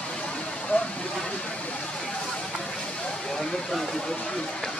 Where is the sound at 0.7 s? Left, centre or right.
Left.